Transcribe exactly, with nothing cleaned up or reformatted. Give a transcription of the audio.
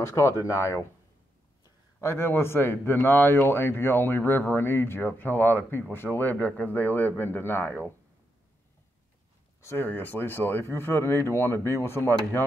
It's called denial. Like they would say, denial ain't the only river in Egypt. A lot of people should live there because they live in denial. Seriously, so if you feel the need to want to be with somebody young,